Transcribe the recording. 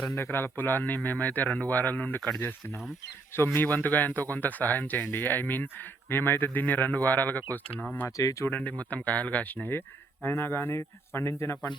2 ఎకరాల పొలాన్ని మేమైతే 2 వారాల నుండి కట్ చేస్తున్నాం. సో మీ వంతుగా ఎంతో కొంత సహాయం చేయండి. I mean మేమైతే దీన్ని 2 వారాలుగా కోస్తున్నాం. మా చేయి చూడండి, మొత్తం కాయలు కాసినాయి. అయినా కానీ పండించిన పంట.